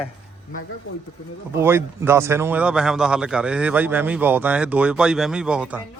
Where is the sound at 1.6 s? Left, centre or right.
Centre.